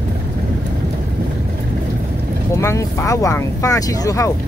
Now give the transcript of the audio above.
我们把网放下去之后。